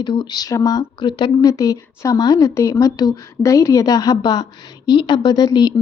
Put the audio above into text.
ಇದು ಶ್ರಮ, ಕೃತಜ್ಞತೆ, ಸಮಾನತೆ ಮತ್ತು ಧೈರ್ಯದ ಹಬ್ಬ. ಈ ಹಬ್ಬದಲ್ಲಿ.